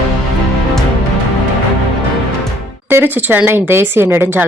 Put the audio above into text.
திருச்சி சென்னை தேசிய நெடுஞ்சாலை.